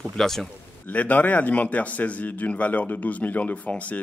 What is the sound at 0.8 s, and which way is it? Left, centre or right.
A man's voice, left.